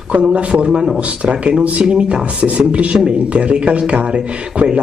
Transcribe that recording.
Con una forma nostra che non si limitasse semplicemente a ricalcare quella.